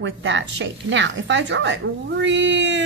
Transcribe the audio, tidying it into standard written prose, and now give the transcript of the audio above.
With that shape. Now, if I draw it really